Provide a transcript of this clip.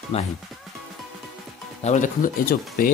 ନାହିଁ। ତାପରେ ଦେଖନ୍ତୁ, ଏ ଯେଉଁ ପେ।